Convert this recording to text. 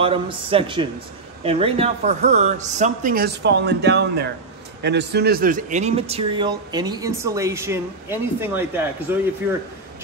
Bottom sections. And right now for her, something has fallen down there. And as soon as there's any material, any insulation, anything like that, because if you're